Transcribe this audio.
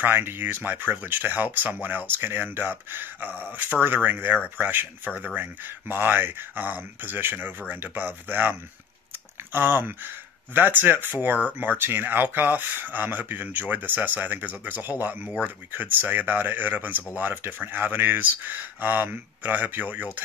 Trying to use my privilege to help someone else can end up furthering their oppression, furthering my position over and above them. That's it for Martine Alcoff. I hope you've enjoyed this essay. I think there's a whole lot more that we could say about it. It opens up a lot of different avenues. But I hope you'll